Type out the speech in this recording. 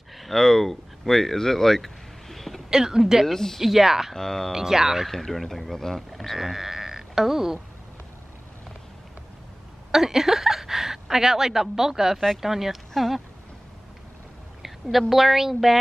Oh, wait, is it like this? Yeah. Yeah, I can't do anything about that. I'm sorry. Oh. I got like the bokeh effect on you. The blurring back.